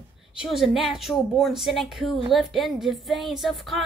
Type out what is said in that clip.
She was a natural-born cynic who lived in defiance of